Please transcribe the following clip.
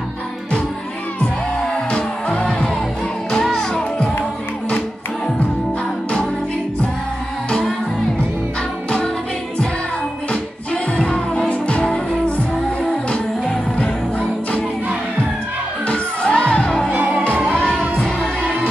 I wanna be down. I wanna be down. I wanna be down with you.